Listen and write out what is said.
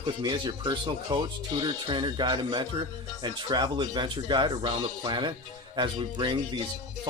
With me as your personal coach, tutor, trainer, guide, and mentor, and travel adventure guide around the planet as we bring these